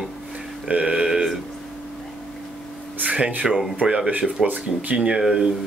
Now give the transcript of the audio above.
Z chęcią pojawia się w polskim kinie.